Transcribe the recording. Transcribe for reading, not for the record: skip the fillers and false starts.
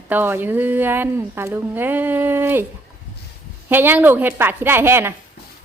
ต่ออยู่เฮือนป้าลุงเอ้ย เฮ็ดหยังลูก เฮ็ดปากขี้ได้แท้นะ